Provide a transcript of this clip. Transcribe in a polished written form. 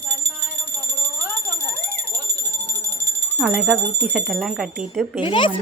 அழகாக வேட்டி சட்டெல்லாம் கட்டிட்டு பெரிய.